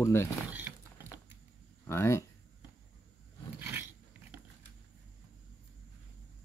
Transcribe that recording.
Này. Đấy.